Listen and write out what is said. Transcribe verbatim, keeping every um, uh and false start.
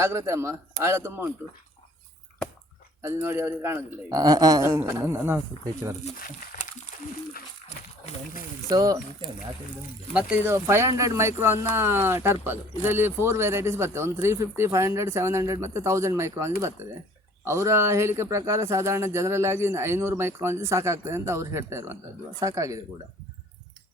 ಜಾಗ್ರತೆ ಅಮ್ಮ, ಆಳ ತುಂಬ ಉಂಟು ಅಲ್ಲಿ ನೋಡಿ, ಅವರಿಗೆ ಕಾಣೋದಿಲ್ಲ ಈಗ. ಆ, ಆ, ಆ, ನಾವು ಸ್ವಲ್ಪ ಹೆಚ್ಚು ಬರುತ್ತೆ. ಸೊ ಮತ್ತು ಇದು ಫೈವ್ ಹಂಡ್ರೆಡ್ ಮೈಕ್ರಾನ್ನ ಟರ್ಪಲ್. ಇದರಲ್ಲಿ ಫೋರ್ ವೆರೈಟೀಸ್ ಬರ್ತದೆ. ಒಂದು three fifty, five hundred, seven hundred ಮತ್ತು ತೌಸಂಡ್ ಮೈಕ್ರಾನ್ ಬರ್ತದೆ. ಅವರ ಹೇಳಿಕೆ ಪ್ರಕಾರ ಸಾಧಾರಣ ಜನರಲ್ ಆಗಿ ಐನೂರು ಮೈಕ್ರಾನ್ ಸಾಕಾಗ್ತದೆ ಅಂತ ಅವ್ರು ಹೇಳ್ತಾ ಇರುವಂಥದ್ದು. ಸಾಕಾಗಿದೆ ಕೂಡ.